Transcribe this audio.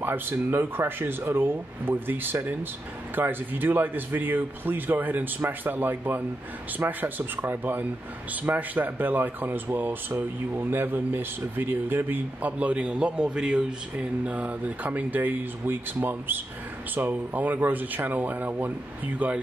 I've seen no crashes at all with these settings. Guys, if you do like this video, please go ahead and smash that like button, smash that subscribe button, smash that bell icon as well, so you will never miss a video. I'm going to be uploading a lot more videos in the coming days, weeks, months. So I want to grow as a channel, and I want you guys